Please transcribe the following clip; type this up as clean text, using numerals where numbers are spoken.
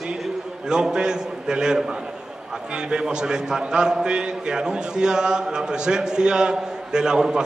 López de Lerma. Aquí vemos el estandarte que anuncia la presencia de la agrupación.